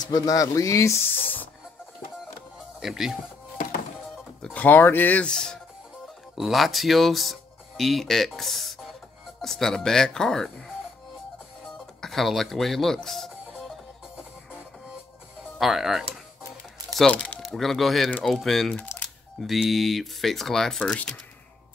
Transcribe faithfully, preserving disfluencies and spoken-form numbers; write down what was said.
But not least, empty. The card is Latios E X. That's not a bad card. I kinda like the way it looks. All right, all right. So we're gonna go ahead and open the Fates Collide first.